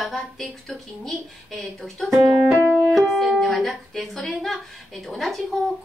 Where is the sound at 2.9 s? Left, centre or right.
Centre.